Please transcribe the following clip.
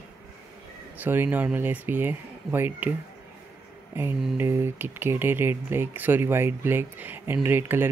Sorry normal SP है, white and KitKat है, red black, sorry white black and red colour.